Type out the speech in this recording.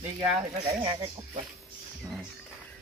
Đi ra thì nó gãy ngang cái cục rồi.